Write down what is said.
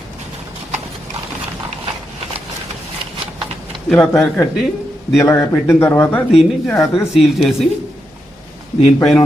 ఇలా తయారు కట్టి ఇది ఇలాగ పెట్టిన తర్వాత దీన్ని జాగ్రత్తగా సీల్ చేసి దీనిపైన.